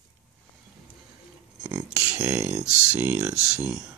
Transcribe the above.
Okay, let's see.